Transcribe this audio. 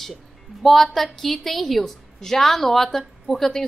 Bota Kitten Heels. Já anota, porque eu tenho